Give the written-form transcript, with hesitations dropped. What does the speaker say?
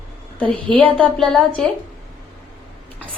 तर हे आता आपल्याला जे